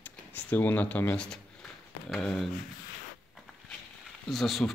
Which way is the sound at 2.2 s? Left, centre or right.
Centre.